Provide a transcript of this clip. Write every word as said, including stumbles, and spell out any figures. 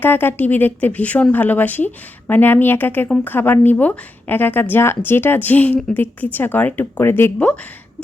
একা একা টিভি দেখতে ভীষণ ভালোবাসি, মানে আমি একা একা এরকম খাবার নিব, একা একা যা যেটা যে দেখতে ইচ্ছা করে টুপ করে দেখব।